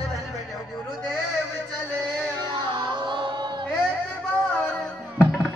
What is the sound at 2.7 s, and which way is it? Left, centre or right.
Music, right.